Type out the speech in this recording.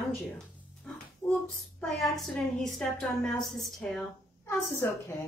You. Whoops, by accident he stepped on Mouse's tail. Mouse is okay.